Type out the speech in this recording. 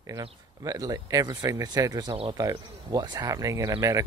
You know, admittedly, everything they said was all about what's happening in America.